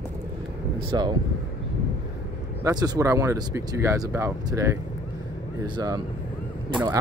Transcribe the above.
And so that's just what I wanted to speak to you guys about today is, you know,